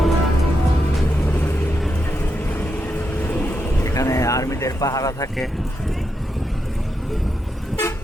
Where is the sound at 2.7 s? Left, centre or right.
Left.